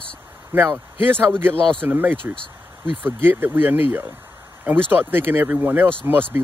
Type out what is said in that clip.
Now, here's how we get lost in the matrix. We forget that we are Neo, and we start thinking everyone else must be.